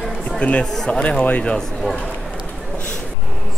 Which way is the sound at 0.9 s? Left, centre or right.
Centre.